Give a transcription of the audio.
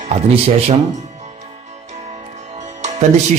അതിനുശേഷം തന്റെ